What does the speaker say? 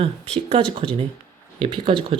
P까지 커지네. 얘 P까지 커지고.